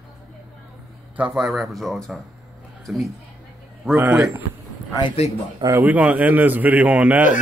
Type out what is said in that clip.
Top 5 rappers of all time. To me. Real quick. I ain't thinking about it. All right, we're going to end this video on that.